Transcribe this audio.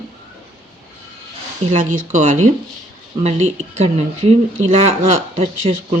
ఇలా గీసుకోవాలి. మళ్ళీ ఇక్కడ నుంచి ఇలా టచ్ చేసుకుంటూ.